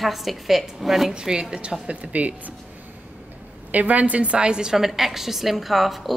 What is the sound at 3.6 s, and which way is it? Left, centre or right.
Speech, right.